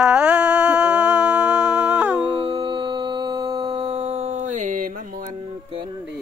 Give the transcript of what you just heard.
Ôi, ꞌmá ꞌmuôn cơn